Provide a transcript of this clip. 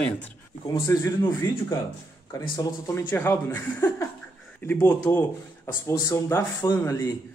Entra. E como vocês viram no vídeo, cara, o cara instalou totalmente errado, né? Ele botou a posição da fan ali.